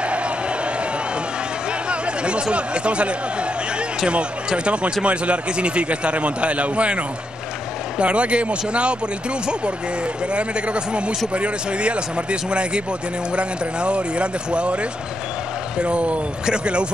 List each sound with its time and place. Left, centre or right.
1.9 s a sound: right
2.5 s a man's voice: right
10.3 s speech: right